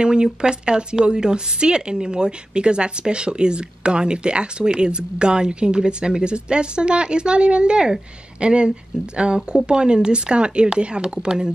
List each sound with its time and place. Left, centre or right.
0.0 s a woman's voice: right